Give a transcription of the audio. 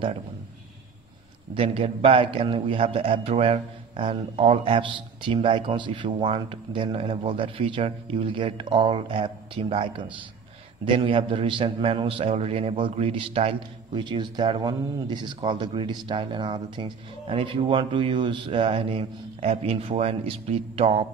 That one. Then get back, and we have the app drawer and all apps themed icons. If you want, then enable that feature, you will get all app themed icons. Then we have the recent menus. I already enabled grid style, which is that one. This is called the grid style and other things. And if you want to use any app info and split top.